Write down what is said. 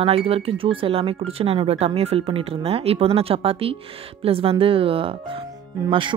நான் இது வரைக்கும் ஜூஸ் எல்லாமே குடிச்சு நான் என்னோடய டம்மியை ஃபில் பண்ணிகிட்டு இருந்தேன். இப்போ வந்து நான் சப்பாத்தி ப்ளஸ் வந்து மஷ்ரூம்.